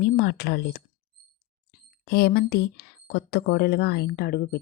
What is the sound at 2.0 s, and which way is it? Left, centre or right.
Speech, left.